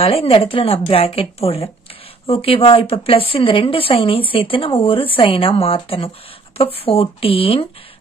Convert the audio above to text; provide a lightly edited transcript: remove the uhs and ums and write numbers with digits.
இந்த இடத்துல நான் பிராக்கெட் போடுறேன். ஓகேவா? இப்ப பிளஸ் இந்த ரெண்டு சைனையும் சேர்த்து நம்ம ஒரு சைனா மாத்தணும். அப்ப 14.